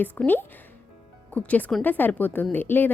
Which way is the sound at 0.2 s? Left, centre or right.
Left.